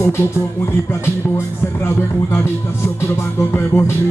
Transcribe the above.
Poco comunicativo, encerrado en una habitación probando nuevos ritmos.